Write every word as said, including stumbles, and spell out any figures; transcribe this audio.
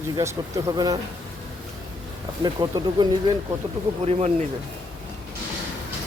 জিজ্ঞাসা করতে হবে না, আপনি কতটুকু নেবেন, কতটুকু পরিমাণ নেবেন।